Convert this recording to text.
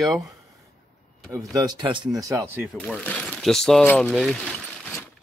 Of us testing this out, see if it works. Just not on me.